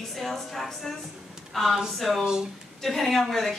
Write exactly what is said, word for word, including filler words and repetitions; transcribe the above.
Sales taxes. Um, so depending on where the